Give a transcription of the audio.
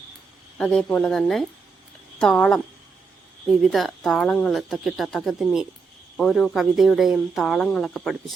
അതേപോലെ തന്നെ താളം, വിവിധ താളങ്ങൾ, തക്കിട്ട തകതിമി, ഓരോ കവിതയുടെയും താളങ്ങളൊക്കെ പഠിപ്പിച്ചു.